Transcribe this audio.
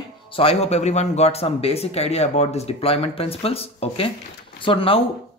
So I hope everyone got some basic idea about this deployment principles. Okay, so now